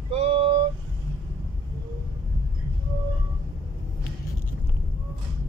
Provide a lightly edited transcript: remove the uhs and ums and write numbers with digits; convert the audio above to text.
Good.